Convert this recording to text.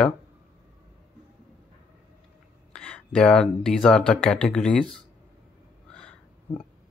These are the categories.